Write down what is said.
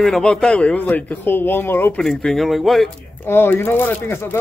Even about that way. It was like the whole Walmart opening thing. I'm like, what? Oh, you know what? I think I saw that.